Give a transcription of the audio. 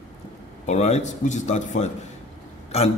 All right, which is 35. And